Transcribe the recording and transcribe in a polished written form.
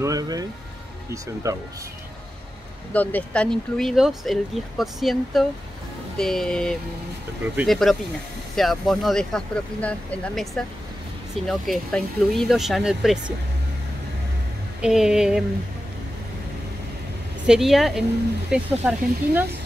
9 y centavos. Donde están incluidos el 10% de propina. De propina. O sea, vos no dejas propina en la mesa, sino que está incluido ya en el precio. Sería en pesos argentinos.